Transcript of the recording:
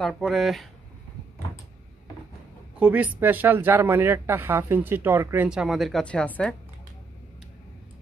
তারপরে খুবই স্পেশাল জার্মানির একটা half inch torque wrench আমাদের কাছে আছে।